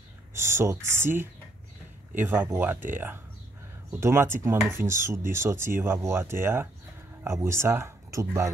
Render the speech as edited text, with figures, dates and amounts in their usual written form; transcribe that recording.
sòti evaporatè a. Otomatikman nou fin soude sòti evaporatè a, apre sa, tout bagay.